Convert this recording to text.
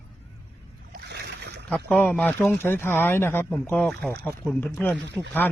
ครับก็มาช่วงท้ายๆนะครับ ผมก็ขอขอบคุณเพื่อนๆทุกๆท่าน